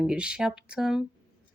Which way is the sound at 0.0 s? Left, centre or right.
Centre.